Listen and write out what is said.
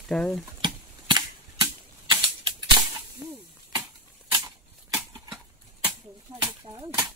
Trời.